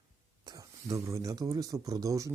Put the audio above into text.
Так, доброго дня, товариство. Продовження.